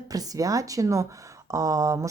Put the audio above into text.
Присвячено,